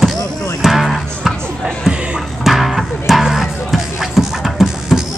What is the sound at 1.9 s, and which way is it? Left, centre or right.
Music, right.